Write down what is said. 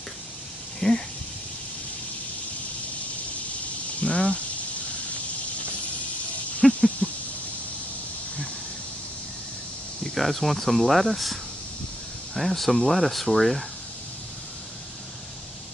Here? No? You guys want some lettuce? I have some lettuce for you.